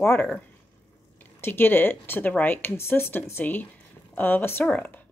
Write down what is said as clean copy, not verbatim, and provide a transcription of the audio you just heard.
Water to get it to the right consistency of a syrup.